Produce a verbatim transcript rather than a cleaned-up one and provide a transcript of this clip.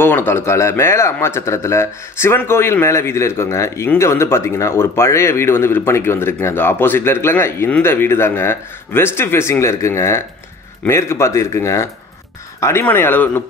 கும்பகோணம் தாலுக்கால மேலே அம்மாச்சத்திரத்தில் சிவன் கோயில் மேலே வீதியில் இருக்கோங்க. இங்கே வந்து பார்த்தீங்கன்னா ஒரு பழைய வீடு வந்து விற்பனைக்கு வந்திருக்குங்க. அந்த ஆப்போசிட்டில் இருக்கலங்க, இந்த வீடு தாங்க. வெஸ்ட் ஃபேஸிங்கில் இருக்குங்க, மேற்கு பார்த்து இருக்குங்க. அடிமனை அளவு.